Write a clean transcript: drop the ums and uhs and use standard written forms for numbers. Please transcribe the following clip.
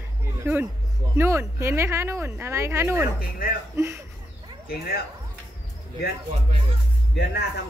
นู่น นู่น เห็นไหมคะนู่น อะไรคะนู่น เก่งแล้ว เก่งแล้ว เดือนหน้าทำ